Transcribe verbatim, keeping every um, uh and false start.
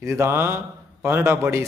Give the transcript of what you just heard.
இதுதான் பதினெட்டாம் படி.